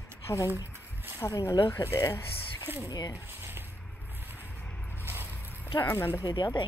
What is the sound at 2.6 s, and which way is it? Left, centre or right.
Speech, right.